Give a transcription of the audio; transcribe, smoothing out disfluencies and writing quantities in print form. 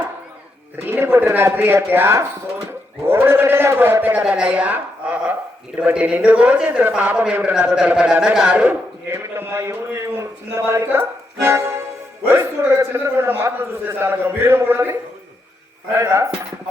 స్త్రీని కొట్టిన స్త్రీ హత్య, గోవులు కొట్టిన గోహత్య కదన్నయ్యా. ఇటువంటి నిన్ను గోచేసిన పాపం ఏమిటో నాకు తెలపండి అన్నగారు. ఏమిటమ్మా, ఎవరు చిన్న బాలిక? వయసు చూడగా చిన్న కూడా మాటలు చూస్తే చాలా గంభీరం కూడా. ఆయన.